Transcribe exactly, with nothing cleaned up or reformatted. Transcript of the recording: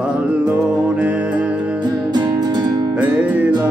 Pallone. E la